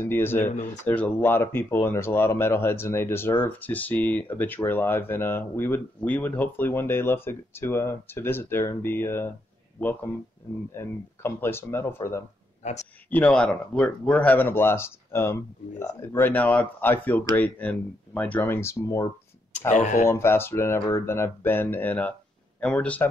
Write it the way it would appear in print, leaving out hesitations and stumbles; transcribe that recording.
India is there's a lot of people and there's a lot of metalheads, and they deserve to see Obituary live. And we would hopefully one day love to visit there and be welcome and come play some metal for them. That's, you know, I don't know. We're having a blast. Right now, I feel great, and my drumming's more powerful and faster than ever than I've been, and we're just having.